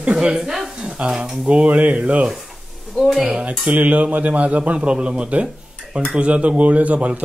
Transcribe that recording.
गोळे, हा गोळे ल. गोळे. ॲक्च्युली ल मध्ये माझा पण प्रॉब्लेम होतोय, पण तुझा तो गोळेचा भलता.